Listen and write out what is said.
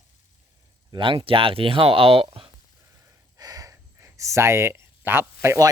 หลังจากที่เฮาเอาไส้ตับไปอ่อย